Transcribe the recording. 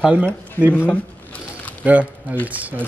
Palme nebendran. Ja, als